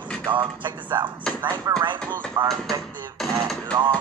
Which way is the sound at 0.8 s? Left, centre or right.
Right.